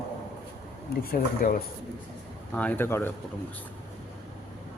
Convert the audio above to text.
दीक्षा घेतली त्यावेळेस. हां, इथं काढूया फोटो मस्त.